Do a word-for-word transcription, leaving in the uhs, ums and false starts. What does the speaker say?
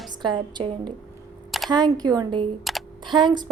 Subscribe చేయండి. Thank you అండి. Thanks.